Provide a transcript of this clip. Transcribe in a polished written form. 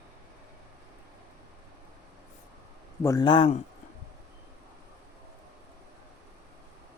บนล่าง